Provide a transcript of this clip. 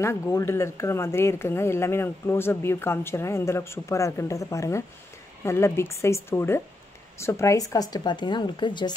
கோல்டில் இருக்கிற மாதிரியே இருக்குங்க. எல்லாமே நான் க்ளோஸ்அப் வியூ காமிச்சிடுறேன். எந்த அளவுக்கு சூப்பராக இருக்குன்றதை பாருங்கள். நல்ல பிக் சைஸ் தோடு. So price cost பார்த்தீங்கன்னா உங்களுக்கு ஜஸ்ட்